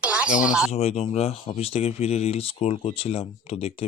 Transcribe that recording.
কেমন আছো সবাই তোমরা? অফিস থেকে ফিরে রিলস স্ক্রোল করছিলাম, তো দেখতে।